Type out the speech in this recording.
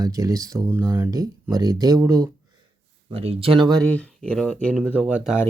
చెల్లిస్తూ ఉన్నానండి. మరి దేవుడు మరి జనవరి 28వ తారీఖు.